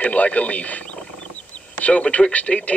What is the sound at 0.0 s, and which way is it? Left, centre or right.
Speech, left.